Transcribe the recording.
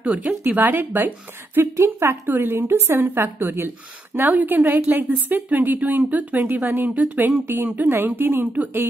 Factorial divided by 15 factorial into 7 factorial. Now you can write like this way, 22 into 21 into 20 into 19 into 8.